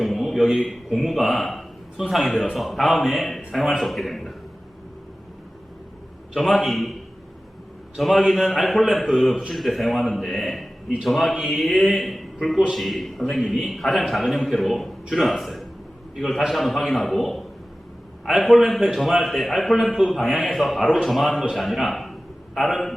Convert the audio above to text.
경우 여기 고무가 손상이 되어서 다음에 사용할 수 없게 됩니다. 점화기는 알코올 램프 붙일 때 사용하는데 이 점화기의 불꽃이 선생님이 가장 작은 형태로 줄여놨어요. 이걸 다시 한번 확인하고, 알코올 램프에 점화할 때 알코올 램프 방향에서 바로 점화하는 것이 아니라 다른